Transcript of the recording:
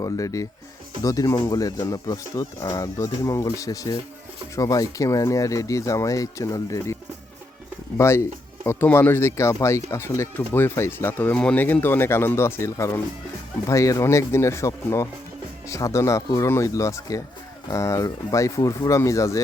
Already দধির মঙ্গলের জন্য প্রস্তুত। আর দধির মঙ্গল শেষে সবাই ক্যামেরা নিয়ে রেডি, জামাই ইচ্ছেন অলরেডি। ভাই অত মানুষ দেখা ভাই আসলে একটু ভয় পাইছিল, তবে মনে কিন্তু অনেক আনন্দ আছিল, কারণ ভাইয়ের অনেক দিনের স্বপ্ন সাধনা পূরণ হইল আজকে। আর ভাই ফুরফুরা মিজাজে।